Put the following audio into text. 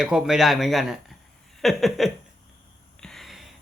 คบไม่ได้เหมือนกันนะ